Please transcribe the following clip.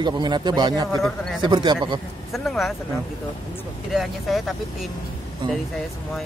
Juga peminatnya banyak gitu. Seperti apa kok? Seneng lah, seneng gitu. Tidak hanya saya tapi tim dari saya semua.